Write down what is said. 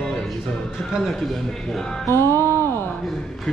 여기서 테판야끼도 해먹고.